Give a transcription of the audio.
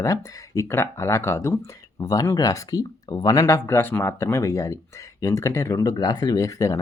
కదా, ఇక్కడ అలా కాదు. 1 గ్లాస్కి 1.5 గ్లాస్ మాత్రమే వేయాలి. ఎందుకంటే 2 గ్లాసులు వేస్తే.